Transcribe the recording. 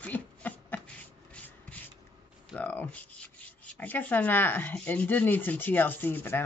So I guess I'm not, it did need some TLC, but I